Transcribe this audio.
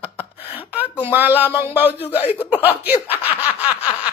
Aku malah Mang Bau juga ikut blokir.